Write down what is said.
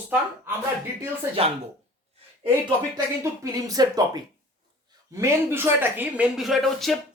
অবস্থান আমরা ডিটেলসে জানবো। এই টপিকটা কিন্তু প্রিলিমসের টপিক। মেন বিষয়টা কি? মেন বিষয়টা হচ্ছে